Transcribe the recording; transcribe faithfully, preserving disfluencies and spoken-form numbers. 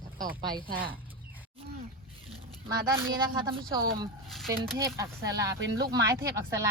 ต่อไปค่ะ มาด้านนี้นะคะท่านผู้ชมเป็นเทพอักษราเป็นลูกไม้เทพอักษรา